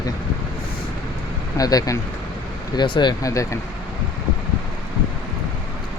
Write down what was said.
হ্যাঁ দেখেন, ঠিক আছে, হ্যাঁ দেখেন।